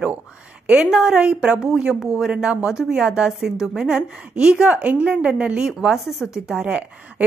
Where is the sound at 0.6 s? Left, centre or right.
Right.